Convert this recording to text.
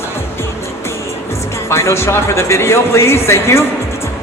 Final shot for the video, please. Thank you.